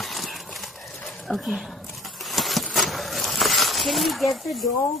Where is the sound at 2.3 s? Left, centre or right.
Centre.